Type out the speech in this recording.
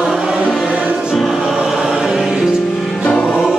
Night.